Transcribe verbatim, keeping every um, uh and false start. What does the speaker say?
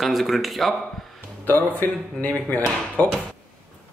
Ganze gründlich ab. Daraufhin nehme ich mir einen Topf.